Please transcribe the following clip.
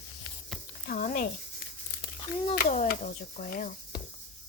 그 다음에 탑로더에 넣어줄 거예요.